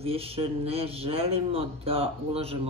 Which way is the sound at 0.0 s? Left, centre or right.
Centre.